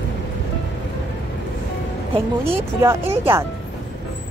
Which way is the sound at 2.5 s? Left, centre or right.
Centre.